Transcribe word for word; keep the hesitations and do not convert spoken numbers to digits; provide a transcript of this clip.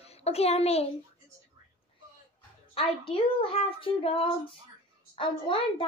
Okay, I'm in. I do have two dogs. Um, one.